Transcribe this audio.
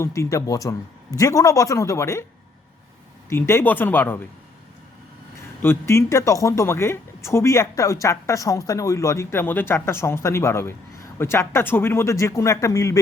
তিনটা বচন, যে কোনো বচন হতে পারে, তিনটাই বচন বার হবে। তো ওই তিনটা তখন তোমাকে ছবি একটা, ওই চারটা সংস্থানে, ওই লজিকটার মধ্যে চারটা সংস্থানই বার হবে, ওই চারটা ছবির মধ্যে যে কোনো একটা মিলবে।